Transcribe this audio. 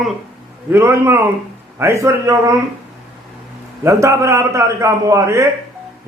ఈరోజు మనం ఐశ్వర్యయోగం లలితాపరావతారిక అమ్మవారి.